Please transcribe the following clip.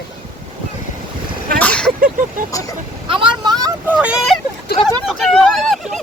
আমার মা।